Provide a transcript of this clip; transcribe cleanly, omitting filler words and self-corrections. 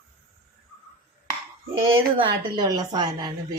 ഏത് നാട്ടിലുള്ള സാധനമാണ്.